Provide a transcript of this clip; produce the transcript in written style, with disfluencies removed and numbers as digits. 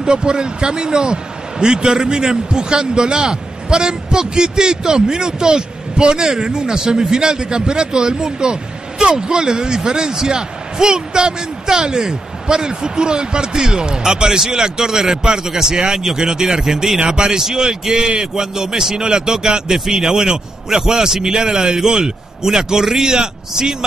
Por el camino y termina empujándola para en poquititos minutos poner en una semifinal de Campeonato del Mundo dos goles de diferencia fundamentales para el futuro del partido. Apareció el actor de reparto que hace años que no tiene Argentina. Apareció el que cuando Messi no la toca defina. Bueno, una jugada similar a la del gol. Una corrida sin